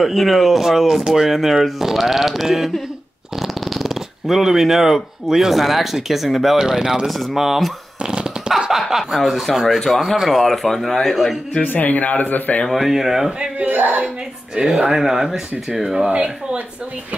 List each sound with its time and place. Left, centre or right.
0.0 s speech: centre
7.1 s speech: centre
8.0 s speech: right; by 11.3 s centre
11.6 s speech: left
12.6 s speech: centre
13.7 s speech: right
14.0 s speech: right
14.9 s speech: centre
16.1 s speech: right